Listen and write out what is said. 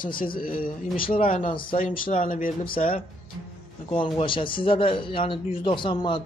Siz İmişli rayonundansınızsa, İmişli rayonuna verilibsə, qonum qonşuya, sizə də yəni 190 manat.